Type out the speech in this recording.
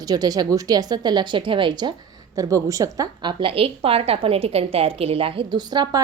छोट्याशा गोष्टी असतात त्या लक्षात ठेवायच्या. तर बघू शकता, आपला एक पार्ट आपण या ठिकाणी तयार केलेला आहे. दुसरा पार्ट.